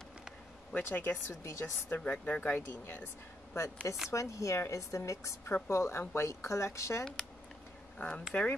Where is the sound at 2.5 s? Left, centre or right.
Left.